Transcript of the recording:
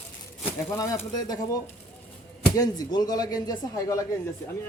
এখন আমি আপনাদের দেখাবো গেঞ্জি, গোল গলা গেঞ্জি আছে, হাই গলা গেঞ্জি আছে। আমি।